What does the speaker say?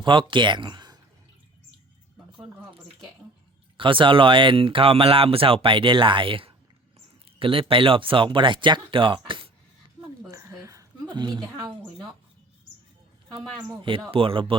พอแกง บางคนก็บ่ได้แกง เขาสาวลอย เขาเอามาลามื้อเช้าไปได้หลาย ก็เลยไปรอบสองบ่ได้จักดอก มันเบิดเฮ้ย มันบ่ได้มีแต่เฮาเฮ้ยเนาะ เฮามาหมู่ เห็ดปวกระเบิด